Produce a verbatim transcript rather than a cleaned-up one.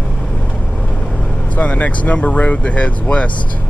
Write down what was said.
Let's find the next number road that heads west.